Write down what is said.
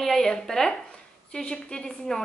Jag hjälper det. Så jag köpte det.